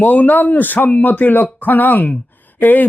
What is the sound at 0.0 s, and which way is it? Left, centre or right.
A woman's voice, left.